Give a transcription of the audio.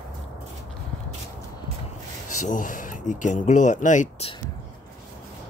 So it can glow at night.